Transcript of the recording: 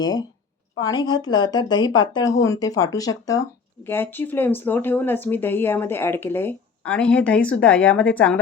पाणी घातलं तर दही पातळ होऊन ते फाटू शकतं. गॅसची फ्लेम स्लो ठेवूनच मी दही यामध्ये ॲड केले आणि हे दहीसुद्धा यामध्ये चांगलं.